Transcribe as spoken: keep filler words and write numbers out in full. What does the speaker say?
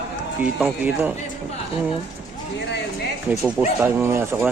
Kitang kita. Ayan. May pupost tayo mamaya sa kwan.